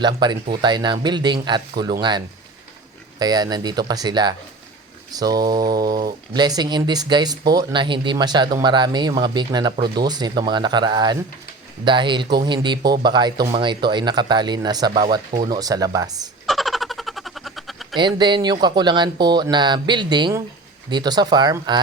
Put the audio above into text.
Lang pa rin po tayo ng building at kulungan. Kaya nandito pa sila. So, blessing in disguise po na hindi masyadong marami yung mga biik na na-produce nitong mga nakaraan. Dahil kung hindi po, baka itong mga ito ay nakatali na sa bawat puno sa labas. And then, yung kakulangan po na building dito sa farm.